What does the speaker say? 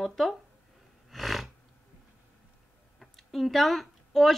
Então, hoje.